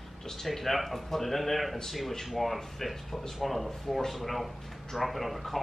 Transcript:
Just take it out and put it in there and see which one fits. Put this one on the floor so we don't drop it on the car.